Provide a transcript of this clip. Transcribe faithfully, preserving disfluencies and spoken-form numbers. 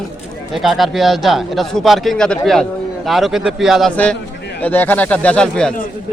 এই কাকার পেঁয়াজটা এটা সুপার কিং জাতের পেঁয়াজ। তারও কিন্তু পেঁয়াজ আছে, এই যে এখানে একটা দেশাল পেঁয়াজ।